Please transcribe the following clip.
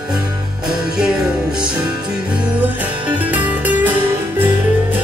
Oh yes, you do.